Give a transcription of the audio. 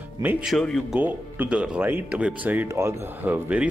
Make sure you go to the right website or the very